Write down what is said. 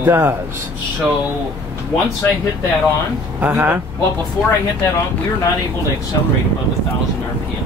Does. So once I hit that on, well, before I hit that on, we were not able to accelerate above 1,000 RPM.